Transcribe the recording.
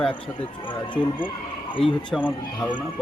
একসাথে চলবো, এই হচ্ছে আমাদের ধারণা।